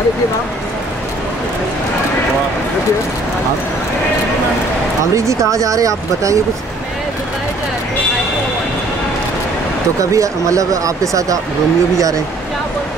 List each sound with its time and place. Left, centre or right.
5.1 s speech: right
9.9 s speech: right